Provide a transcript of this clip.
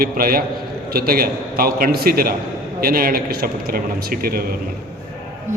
ಅಭಿಪ್ರಾಯ ಜೊತೆಗೆ ತಾವು ಖಂಡಿಸಿದ್ದೀರಾ, ಏನೇ ಹೇಳೋಕ್ಕೆ ಇಷ್ಟಪಡ್ತೀರಾ ಮೇಡಮ್ ಸಿ.ಟಿ. ರವಿ ಅವ್ರ ಮೇಲೆ?